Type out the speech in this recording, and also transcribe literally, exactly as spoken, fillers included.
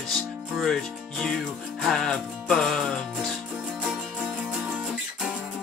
This bridge you have burned.